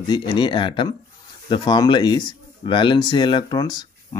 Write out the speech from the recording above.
The any atom, the formula is valency electrons.